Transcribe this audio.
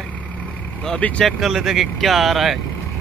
तो अभी चेक कर लेते हैं कि क्या आ रहा है।